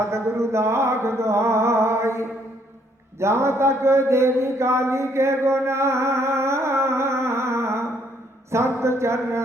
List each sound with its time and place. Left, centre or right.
0.0 s music: right
3.2 s a sound: right
8.5 s speech: right